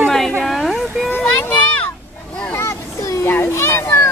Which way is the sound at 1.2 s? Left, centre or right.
Left.